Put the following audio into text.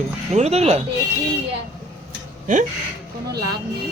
নুনে দেখলা? হ্যাঁ, কোনো লাভ নেই।